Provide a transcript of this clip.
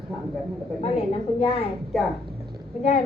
ข้างกันแล้วก็ มาเล่นน้ำคุณยาย จ้ะ คุณยาย